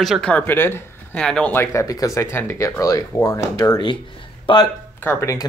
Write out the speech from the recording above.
Are carpeted, and I don't like that because they tend to get really worn and dirty, but carpeting can